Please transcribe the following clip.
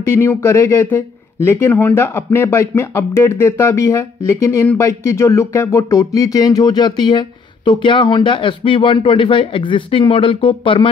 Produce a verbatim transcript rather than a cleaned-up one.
Continue करे गए थे, लेकिन होंडा अपने बाइक में अपडेट देता भी है, लेकिन इन बाइक की जो लुक है वो टोटली चेंज हो जाती है। तो क्या Honda S P one twenty five existing model को परमानेंट?